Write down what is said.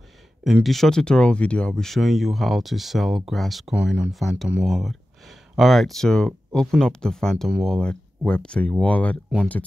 In this short tutorial video, I'll be showing you how to sell Grasscoin on Phantom Wallet. Alright, so open up the Phantom Wallet Web3 wallet. Once it's